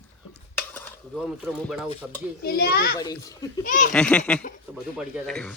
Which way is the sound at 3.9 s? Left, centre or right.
Centre.